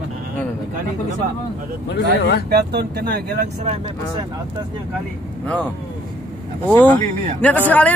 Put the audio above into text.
Kali nampak. Kali Pelton kena Geylang Serai MacPherson, atasnya kali. Oh. Oh. Ini atas kali.